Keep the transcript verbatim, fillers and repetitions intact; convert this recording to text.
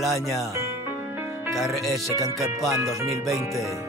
Laña, K R S, Canquepan dos mil veinte.